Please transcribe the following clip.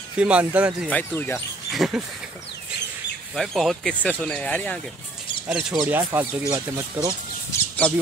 फिर मानता मैं तुझे। भाई तू जा। भाई बहुत किस्से सुने यार यहाँ के। अरे छोड़ यार, फालतू की बातें मत करो। कभी।